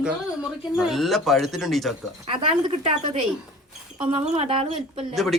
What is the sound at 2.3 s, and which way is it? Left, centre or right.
A woman's voice, centre.